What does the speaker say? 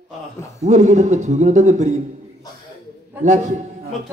Weligay dad ma tuugin oo dad ma beryin, laakiin.